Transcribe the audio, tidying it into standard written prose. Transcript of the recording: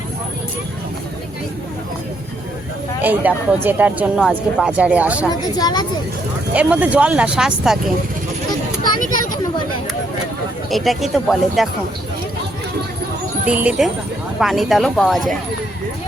এই দেখো, যেটার জন্য আজকে বাজারে আসা। এর মধ্যে জল না, শ্বাস থাকে। এটাকেই তো বলে। দেখো, দিল্লিতে পানিতালও পাওয়া যায়।